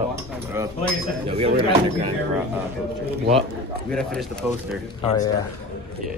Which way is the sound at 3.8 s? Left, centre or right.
Centre.